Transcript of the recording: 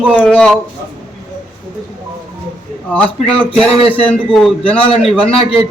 హాస్పిటల్కు చేరవేసేందుకు జనాలని 108.